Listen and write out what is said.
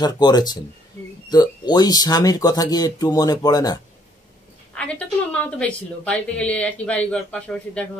করেছেন, তো ওই স্বামীর কথা কি একটু মনে পড়ে না? আগেরটা তোমার মা তো ভাই ছিল, বাড়িতে গেলে একই বাড়ি ঘর পাশাপাশি দেখা।